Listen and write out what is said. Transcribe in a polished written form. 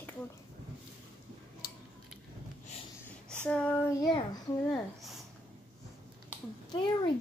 Take a look. So yeah, look at this. Very